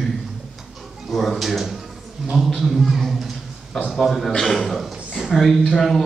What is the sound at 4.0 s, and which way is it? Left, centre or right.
A man's voice, centre.